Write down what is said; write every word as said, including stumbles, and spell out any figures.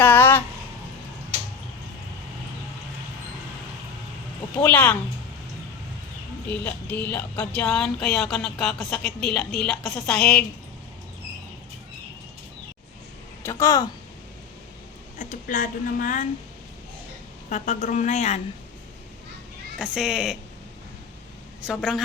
Ka. Upo lang. Dila-dila ka dyan, kaya ka nagkakasakit, dila-dila ka sa sahig. Choco. At tuplado naman. Papagroom na yan. Kasi sobrang